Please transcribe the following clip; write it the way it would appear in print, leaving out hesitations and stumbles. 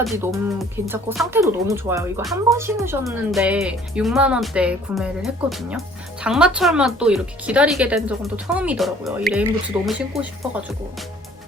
너무 괜찮고 상태도 너무 좋아요. 이거 한 번 신으셨는데 6만 원대에 구매를 했거든요. 장마철만 또 이렇게 기다리게 된 적은 또 처음이더라고요. 이 레인부츠 너무 신고 싶어가지고.